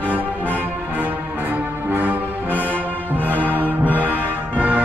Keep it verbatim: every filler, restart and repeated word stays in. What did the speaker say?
(no speech)